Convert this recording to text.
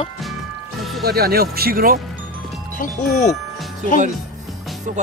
쏘가리 아니에요 혹시 그럼? 오! 쏘가리.